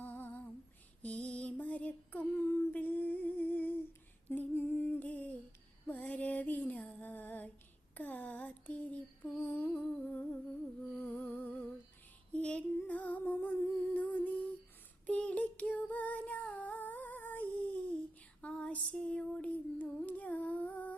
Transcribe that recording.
ഈ മരക്കൊമ്പിൽ നിന്റെ വരവിനായി കാത്തിരിപ്പൂ. എന്നാമമൊന്നു നീ വിളിക്കുവാനായി ആശയോടിന്നു ഞാൻ.